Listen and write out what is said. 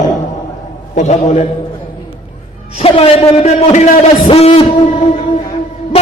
কথা বলেন, সবাই বলবে মহিলা বাছুর।